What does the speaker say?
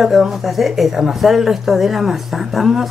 Lo que vamos a hacer es amasar el resto de la masa. Vamos